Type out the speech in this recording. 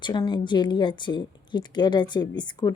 সেখানে জেলি আছে, কিটক্যাট আছে, বিস্কুট।